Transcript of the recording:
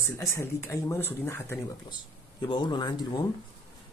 الأسهل ليك اي minus ودي الناحية الثانية يبقى plus. يبقى أقول له أنا عندي ال1.